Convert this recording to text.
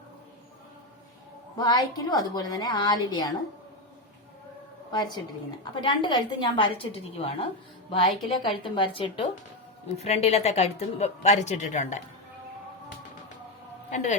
ബാക്കിലും അതുപോലെ തന്നെ ആലിലയാണ് വരച്ചിട്ടിരിക്കുന്നത്. അപ്പൊ രണ്ട് കഴുത്തും ഞാൻ വരച്ചിട്ടിരിക്കുവാണ്. ബാക്കിലെ കഴുത്തും വരച്ചിട്ടു, ഫ്രണ്ടിലത്തെ കഴുത്തും വരച്ചിട്ടിട്ടുണ്ട്. രണ്ട്.